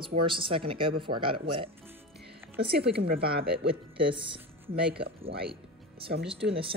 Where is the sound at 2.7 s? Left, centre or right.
Right.